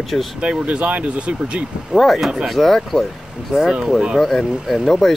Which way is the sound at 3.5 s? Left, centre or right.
Centre.